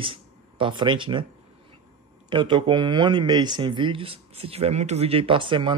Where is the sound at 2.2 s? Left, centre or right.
Centre.